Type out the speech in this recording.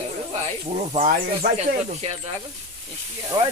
Vai. Pulo vai, ele vai tendo. Cheia d'água, enche.